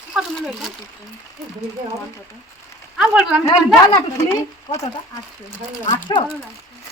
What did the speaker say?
কত নিল এটা? আমি বলবো, আমি হ্যাঁ, বল না একটু শুনি। কতটা? 800। 800?